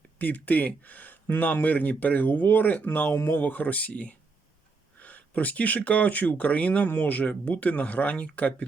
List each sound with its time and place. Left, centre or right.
0.2 s speech: left
6.8 s speech: left